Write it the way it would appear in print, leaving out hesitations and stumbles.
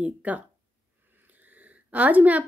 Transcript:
आज मैं।